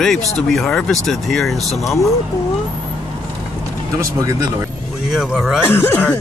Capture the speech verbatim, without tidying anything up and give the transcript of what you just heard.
Grapes to be harvested here in Sonoma. Ito mas maganda, Lord. We have arrived at our